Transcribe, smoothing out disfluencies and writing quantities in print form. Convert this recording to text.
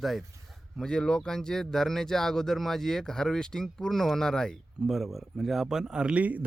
आहेत. म्हणजे लोकांचे धरण्याच्या अगोदर माझी एक हार्वेस्टिंग पूर्ण होणार आहे. बरोबर, म्हणजे आपण अर्ली.